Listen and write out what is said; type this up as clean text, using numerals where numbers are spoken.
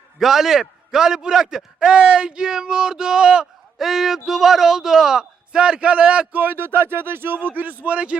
Galip. Galip bıraktı. Engin vurdu. Eyüp duvar oldu. Serkan ayak koydu. Taç atışı Ufuk Spor ekibi.